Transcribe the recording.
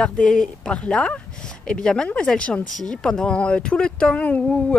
Regardez par là, eh bien Mademoiselle Chanty, pendant tout le temps où